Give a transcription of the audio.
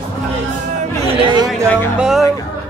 Gumbo.